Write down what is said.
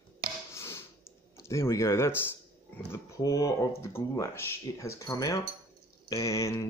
There we go, that's the pour of the goulash. It has come out, and